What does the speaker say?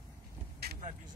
Туда бежать.